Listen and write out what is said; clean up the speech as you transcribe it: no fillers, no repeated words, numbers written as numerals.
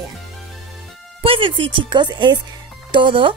Pues en sí, chicos, es todo.